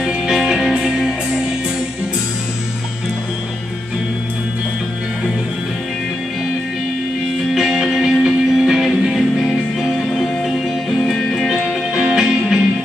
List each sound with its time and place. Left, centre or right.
0.4 s music: centre
7.5 s music: centre